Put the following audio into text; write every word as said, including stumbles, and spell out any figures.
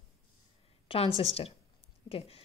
Transistor. Okay.